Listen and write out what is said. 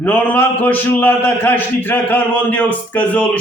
Normal koşullarda kaç litre karbondioksit gazı oluşur?